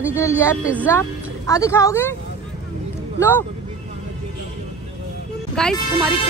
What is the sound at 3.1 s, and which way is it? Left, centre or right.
Speech, centre.